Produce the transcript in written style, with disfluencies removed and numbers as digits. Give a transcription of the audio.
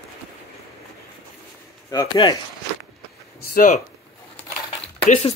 Okay, so this is